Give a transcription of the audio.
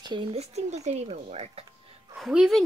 Kidding, this thing doesn't even work. Who even